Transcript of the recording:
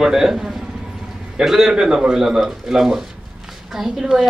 అంటే ఎట్లా చనిపోయిందమ్మా వీళ్ళమ్మ? కైకిలు పోయి.